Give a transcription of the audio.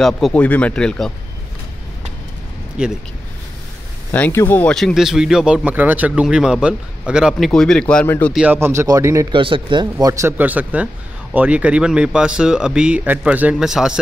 आपको कोई भी मटेरियल का। ये देखिए। Thank you for watching this video about Makrana Chakdungri marble. अगर आपनी कोई भी रिक्वायरमेंट होती है आप हमसे कोऑर्डिनेट कर सकते हैं, व्हाट्सएप कर सकते हैं। और ये करीबन मेरे पास अभी एट प्रेजेंट में 7 से